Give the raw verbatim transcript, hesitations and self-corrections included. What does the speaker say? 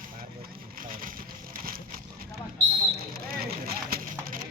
పారబోసి.